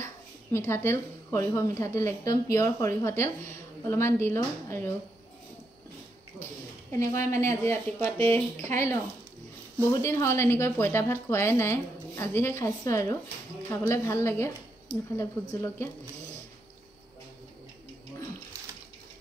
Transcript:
মিঠাতেল, সৰিয়হ মিঠাতেল, একদম পিয়ৰ সৰিয়হ তেল অলপমান দি লওঁ আৰু এনেকৈ মানে আজি ৰাতিপুৱাতে খাই লওঁ। বহুত দিন হ'ল এনেকৈ পঁইতা ভাত খোৱাই নাই, আজিহে খাইছোঁ আৰু খাবলৈ ভাল লাগে। এইফালে ভোট জলকীয়া।